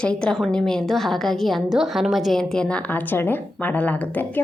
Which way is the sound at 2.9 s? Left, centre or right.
Left.